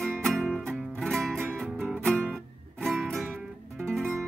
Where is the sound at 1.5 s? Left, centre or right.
Centre.